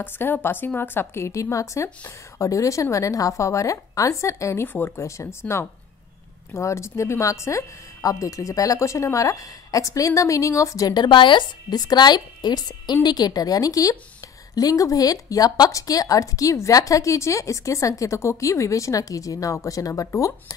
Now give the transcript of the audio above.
का है और पासिंग मार्क्स आपके 18 मार्क्स हैं और ड्यूरेशन 1.5 our है। Answer any 4 questions now. और जितने भी मार्क्स हैं आप देख लीजिए। पहला क्वेश्चन हमारा, explain the meaning of gender bias, describe its indicator, यानी कि लिंग भेद या पक्ष के अर्थ की व्याख्या कीजिए, इसके संकेतकों की विवेचना कीजिए। Now question number 2,